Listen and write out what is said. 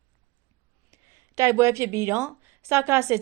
တိုက်ပွဲဖြစ်ပြီးတော့စခစစ်